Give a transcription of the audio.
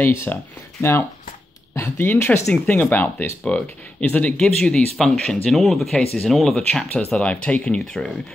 Data. Now, the interesting thing about this book is that it gives you these functions in all of the cases, in all of the chapters that I've taken you through.